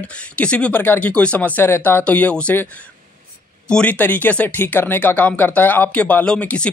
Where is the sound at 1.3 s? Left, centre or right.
Left.